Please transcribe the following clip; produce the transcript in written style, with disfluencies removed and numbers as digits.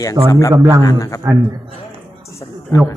ตอนนี้กำลัง อัน ยก